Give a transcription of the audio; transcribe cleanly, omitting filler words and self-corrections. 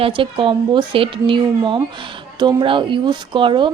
আছে combo set new মম, তোমরাও use করো।